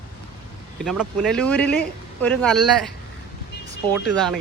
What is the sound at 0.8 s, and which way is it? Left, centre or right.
Speech, centre.